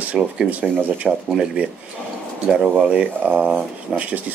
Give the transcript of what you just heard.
Silovky, my jsme jim na začátku hned dvě darovali a naštěstí.